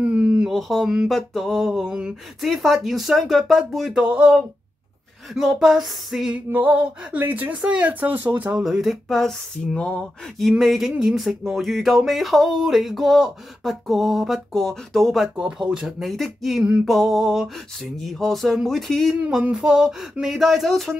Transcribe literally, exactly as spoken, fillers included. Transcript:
我看不懂，只發現雙腳不會動。我不是我，你轉身一周掃走裏的不是我，而美景掩飾我如舊美好離過。不過不過，都不過抱着你的煙波，船兒河上每天運貨，你帶走春。